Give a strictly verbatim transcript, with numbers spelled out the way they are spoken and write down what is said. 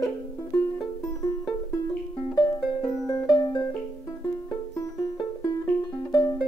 (no speech)